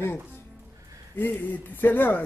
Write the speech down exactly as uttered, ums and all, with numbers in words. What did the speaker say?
Gente. E, e você lembra?